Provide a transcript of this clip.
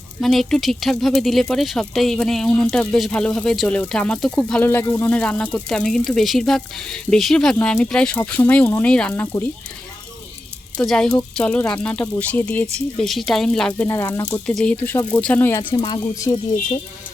মানে একটু ঠিকঠাকভাবে দিলে পরে সবটাই মানে উনুনটা বেশ ভালোভাবে জ্বলে ওঠে। আমার তো খুব ভালো লাগে উনুনে রান্না করতে। আমি কিন্তু বেশিরভাগ নয়, আমি প্রায় সব সময় উনুনেই রান্না করি। তো যাই হোক, চলো রান্নাটা বসিয়ে দিয়েছি। বেশি টাইম লাগবে না রান্না করতে, যেহেতু সব গোছানোই আছে, মা গুছিয়ে দিয়েছে।